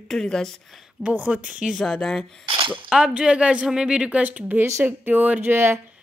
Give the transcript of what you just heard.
Guys बहुत ही ज़्यादा हैं। तो आप जो है गाइस हमें भी रिक्वेस्ट भेज सकते हो और जो है।